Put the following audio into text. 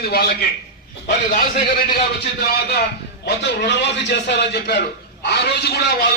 వాళ్ళకే. మరి రాజశేఖర రెడ్డి గారు వచ్చిన తర్వాత మొత్తం రుణమాఫీ చేస్తానని చెప్పాడు. ఆ రోజు కూడా వాళ్ళు.